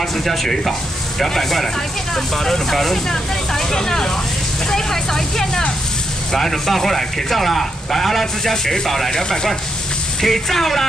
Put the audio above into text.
斯加鳕鱼堡，200块来，200了，200了。这里少一片了，这一排少一片了。来200块来，可走啦！来阿拉斯加鳕鱼堡来200块，可走啦。